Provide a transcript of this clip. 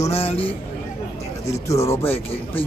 Regionali, addirittura europee, che impegnano.